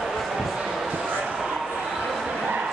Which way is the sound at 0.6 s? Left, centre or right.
Centre.